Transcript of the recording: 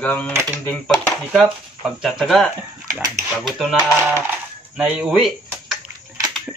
Talagang matinding pagsikap, pagtsatsaga. Bago ito na naiuwi.